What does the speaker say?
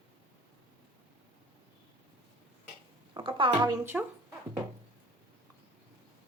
ఒక పావు ఇంచు.